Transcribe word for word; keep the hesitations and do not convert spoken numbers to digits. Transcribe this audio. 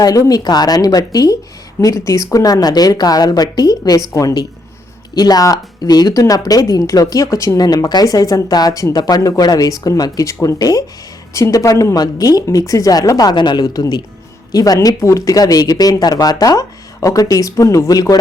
మీ కారాన్ని బట్టి, మీరు తీసుకున్న నల్లేరు కాడలు బట్టి వేసుకోండి. ఇలా వేగుతున్నప్పుడే దీంట్లోకి ఒక చిన్న నిమ్మకాయ సైజ్ అంత చింతపండు కూడా వేసుకుని మగ్గించుకుంటే చింతపండు మగ్గి మిక్సీ జార్లో బాగా నలుగుతుంది. ఇవన్నీ పూర్తిగా వేగిపోయిన తర్వాత ఒక టీ స్పూన్ నువ్వులు కూడా.